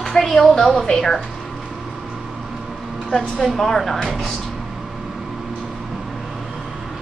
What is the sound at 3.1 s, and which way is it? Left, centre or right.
Speech, centre.